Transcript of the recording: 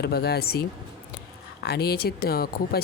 बघा अशी. आणि याचे खूप.